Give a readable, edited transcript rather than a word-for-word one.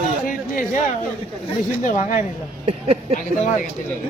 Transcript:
নিয়ে এসে মেশিন দিয়ে ভাঙাই নিল। তোমার।